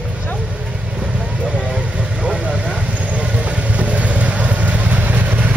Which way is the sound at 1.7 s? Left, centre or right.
Right.